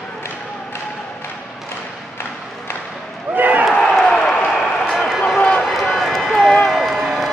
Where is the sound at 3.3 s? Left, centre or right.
Right.